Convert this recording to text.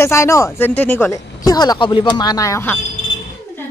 যায় ন, যেনি তেনি গ'লে কি হ'ল আকৌ বুলিব মা নাই অহা।